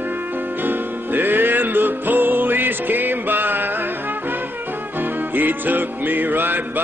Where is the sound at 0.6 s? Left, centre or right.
Right.